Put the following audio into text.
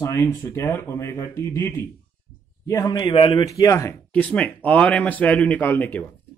Sine square omega t dt। ये हमने evaluate किया है किसमें, RMS value निकालने के वक्त।